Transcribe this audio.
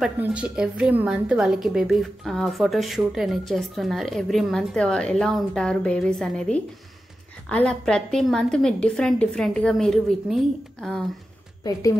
అప్పటి నుంచి every month వాళ్ళకి baby photo shoot అనేది చేస్తున్నారు. ఎవ్రీ మంత్ ఎలా ఉంటారు బేబీస్ అనేది అలా ప్రతి మంత్ మీరు డిఫరెంట్ డిఫరెంట్గా మీరు వీటిని పెట్టి.